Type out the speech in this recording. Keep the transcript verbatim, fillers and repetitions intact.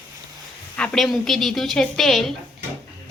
આપણે મૂકી દીધું છે તેલ.